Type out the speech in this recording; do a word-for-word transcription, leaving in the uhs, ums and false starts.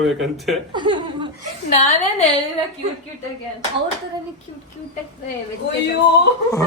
ಬೇಕಂತೆ. ನಾನೇ ಹೇಳಿಲ್ಲ ಕ್ಯೂಟ್ ಕ್ಯೂಟ್ ಆಗಿ ಅಂತ. ಅವ್ರ ತರನೇ ಕ್ಯೂಟ್ ಕ್ಯೂಟ್ ಆಗಿ. ಅಯ್ಯೋ.